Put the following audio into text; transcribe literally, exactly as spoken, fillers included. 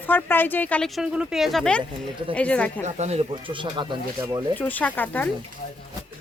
Offer প্রাইজে এই কালেকশনগুলো পেয়ে যাবেন। দেখেন, এটা এই যে দেখেন, কাতানের উপর চোষা কাতান যেটা বলে। চোষা কাতান।